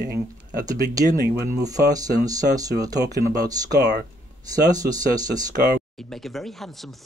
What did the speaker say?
At the beginning, when Mufasa and Zazu are talking about Scar, Zazu says that Scar He'd make a very handsome.